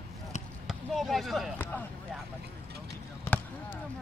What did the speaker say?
No, but.